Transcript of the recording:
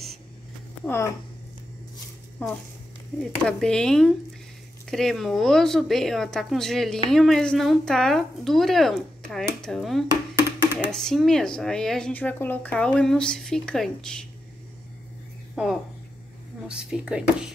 Ó, ó, ele tá bem cremoso, bem, ó, tá com gelinho, mas não tá durão, tá? Então, é assim mesmo. Aí a gente vai colocar o emulsificante. Ó, emulsificante.